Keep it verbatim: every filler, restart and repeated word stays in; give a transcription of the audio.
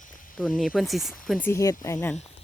ต้นนี้เพิ่นสิเพิ่นสิเฮ็ดไอ้นั่น